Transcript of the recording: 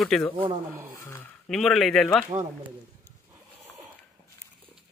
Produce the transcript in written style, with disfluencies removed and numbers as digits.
ಹುಟ್ಟಿದ್ದು? ಹ್ಞೂ, ನಮ್ಮೂರಲ್ಲಿ. ನಿಮ್ಮೂರಲ್ಲೇ ಇದೆ ಅಲ್ವಾ? ಹಾಂ, ನಮ್ಮೂರಲ್ಲಿ.